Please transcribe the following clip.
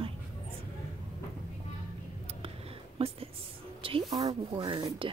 What's this? J.R. Ward.